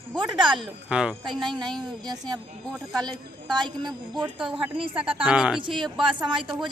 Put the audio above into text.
Vote डाल लो। हाँ। कहीं नहीं नहीं, जैसे अब वोट कल तारीख में वोट तो हट नहीं सकता, आगे पीछे ये बात समय तो हो।